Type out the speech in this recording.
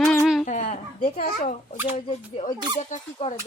হ্যাঁ, দেখে আসো, ওই যে ওই দিদাটা কি করে।